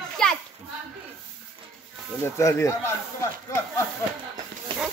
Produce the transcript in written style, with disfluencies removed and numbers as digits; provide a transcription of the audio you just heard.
Tali.